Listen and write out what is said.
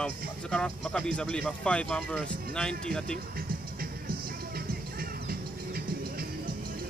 Second Maccabees, I believe, 5 and verse 19, I think.